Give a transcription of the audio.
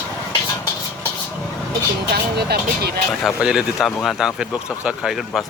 ไม่ถึงครั้งก็ทำไม่กี่นะ นะครับก็อย่าลืมติดตามผลงานทาง Facebook Subscribe ขึ้นบัส